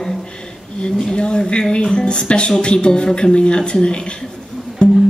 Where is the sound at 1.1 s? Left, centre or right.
Left.